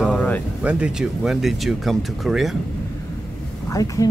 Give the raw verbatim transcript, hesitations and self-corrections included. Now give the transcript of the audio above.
All right. When did you when did you come to Korea? I came.